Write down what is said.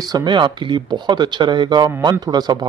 समय आपके लिए बहुत अच्छा रहेगा। मन थोड़ा सा।